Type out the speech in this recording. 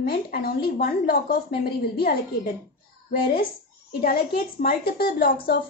And only one block of memory will be allocated. Whereas it allocates multiple blocks of